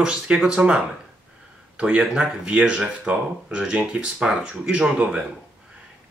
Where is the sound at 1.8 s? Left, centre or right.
Centre.